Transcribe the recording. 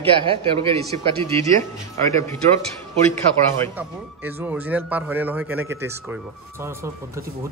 আহে, তেওঁলোকে ৰিচিপ্ট কাটি দি দিয়ে আৰু এতিয়া ভিতৰত পৰীক্ষা কৰা হয়। কাপোৰ এইযোৰ অৰিজিনেল পাট হয়নে নহয় কেনেকৈ টেষ্ট কৰিব? সচৰাচৰ পদ্ধতি বহুত।